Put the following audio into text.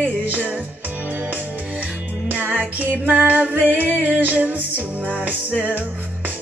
When I keep my visions to myself.